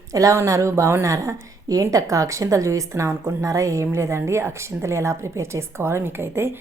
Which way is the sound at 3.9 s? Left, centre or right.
Right.